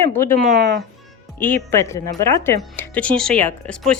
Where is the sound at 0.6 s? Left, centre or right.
Right.